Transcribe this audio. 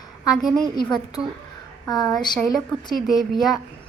ಹಾಗೆಯೇ ಇವತ್ತು ಶೈಲಪುತ್ರಿ ದೇವಿಯ.